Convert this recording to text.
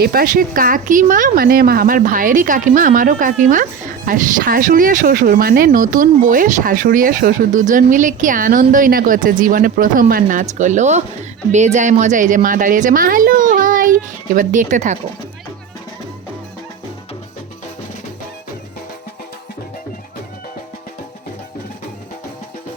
এপাশে কাকিমা, মানে আমার ভাইয়েরই কাকিমা, আমারও কাকিমা, আর শাশুড়ি আর শ্বশুর, মানে নতুন বউয়ের শাশুড়ি আর শ্বশুর দুজন মিলে কি আনন্দই না করছে, জীবনে প্রথমবার নাচ করলো, বেজায় মজা। এই যে মা দাঁড়িয়েছে, মা হ্যালো হাই, এবার দেখতে থাকো।